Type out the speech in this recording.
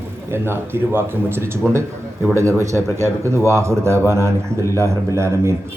എന്ന തിരുവാക്യം ഉച്ചരിച്ചുകൊണ്ട് ഇവിടെ നിർവഹിച്ചായി പ്രഖ്യാപിക്കുന്നു. വാഹിർ ദഅ്വാനാ അൽഹംദുലില്ലാഹി റബ്ബിൽ ആലമീൻ.